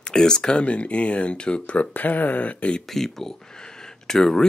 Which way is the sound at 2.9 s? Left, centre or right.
Centre.